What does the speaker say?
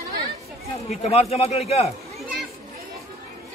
तू चमार चमार लड़का।